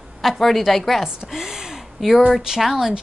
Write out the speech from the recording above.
I've already digressed. Your challenge.